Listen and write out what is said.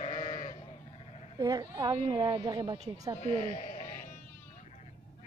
Avine de rybáček, sapíry.